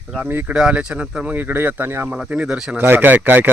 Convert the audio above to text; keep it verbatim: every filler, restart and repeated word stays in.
तर आम्ही इकडे आल्याच्या नंतर मग इकडे येताना आम्हाला ते निदर्शनास आलं. काय काय काय काय?